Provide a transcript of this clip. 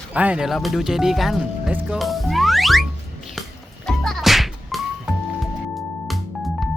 ไปเดี๋ยวเราไปดูเจดีย์กัน Let's go.